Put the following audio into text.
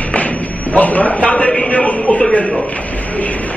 Tamte windy usuń.